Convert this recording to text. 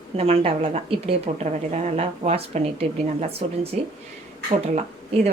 இந்த மண்டை அவ்வளோதான், இப்படியே போட்டுற வேண்டியதான். நல்லா வாஷ் பண்ணிவிட்டு இப்படி நல்லா சொரிஞ்சு போட்டுடலாம். இது.